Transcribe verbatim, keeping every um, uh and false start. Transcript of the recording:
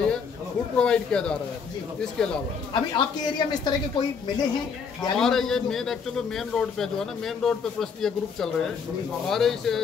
Food provide किया जा रहा है। इसके अलावा अभी आपके एरिया में इस तरह के कोई मिले हैं? हमारे ये main actually main road पे जो है ना, मेन रोड पे ये ग्रुप चल रहे हैं हमारे इस।